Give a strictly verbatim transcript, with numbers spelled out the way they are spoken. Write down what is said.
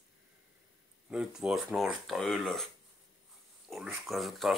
Nyt vois nousta ylös. Olisikohan se taas.